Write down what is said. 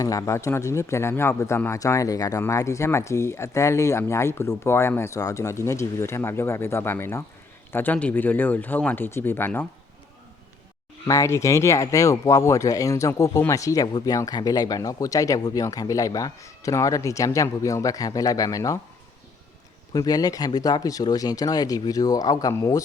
င်္ဂလာပါ။ကျွန်တော်ဒီနေ့ပြန်လာမြောက်ပေးသွားမှာအကြောင်းအရာလေးကတော့ My ထဲမှာဒီအသည်းလေးအများကြီးဘယ်လိုပွားရမလဲဆိုတော့ကျွန်တော်ဒီနေ့ဒီဗီဒီယိုထဲမှာပြောပြပေးသွားပါမယ်နော်ဒါကြောင့်ဒီဗီဒီယိုလေးကိုလုံးဝထိကြည့်ပေးပါနော်။ My ID game တဲ့အသည်းကိုပွားဖို့အတွက်အရင်ဆုံးကိုဖုန်းမှာရှိတဲ့VPN ခံပေးလိုက်ပါနော်ကိုကြိုက်တဲ့ VPN ခံပေးလိုက်ပါ။ကျွန်တော်ကတော့ဒီဂျမ်ဂျမ် VPN ပဲခံပေးလိုက်ပါမယ်နော်။ VPN လက်ခံပြီးသွားပြီဆိုလို့ရှိရင်ကျွန်တော်ရဲ့ဒီဗီဒီယိုအောက်က more။